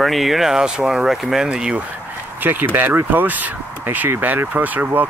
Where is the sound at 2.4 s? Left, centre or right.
Right.